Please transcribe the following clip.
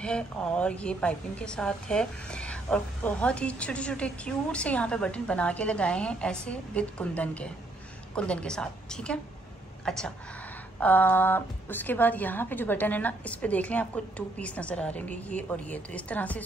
है और ये पाइपिंग के साथ है और बहुत ही छोटे छोटे क्यूट से यहाँ पे बटन बना के लगाए हैं ऐसे विद कुंदन के साथ, ठीक है। अच्छा, उसके बाद यहाँ पे जो बटन है ना, इस पे देख लें आपको 2 पीस नज़र आ रहे होंगे, ये और ये। तो इस तरह से।